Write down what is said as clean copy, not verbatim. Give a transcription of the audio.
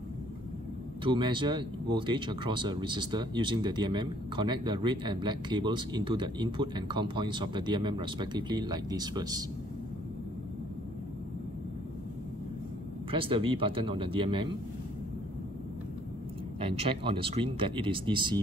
To measure voltage across a resistor using the DMM, connect the red and black cables into the input and COM points of the DMM respectively like this first. Press the V button on the DMM and check on the screen that it is DC